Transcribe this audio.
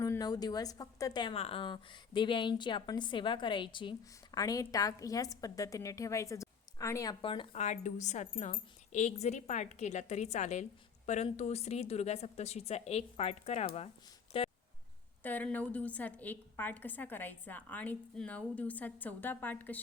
म्हणून 9 दिवस फक्त त्या देवी आईंची आपण सेवा करायची आणि टाक ह्याच पद्धतीने ठेवायचं. आणि आपण 8 दिवसातनं एक जरी पाठ केला तरी चालेल, परंतु श्री दुर्गा सप्तशतीचा एक पाठ करावा. तर 9 दिवसात एक पाठ कसा करायचा आणि 9 दिवसात 14 पाठ कसे.